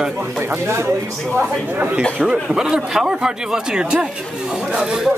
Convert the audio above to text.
Wait, how did he get it? He drew it. What other power card do you have left in your deck?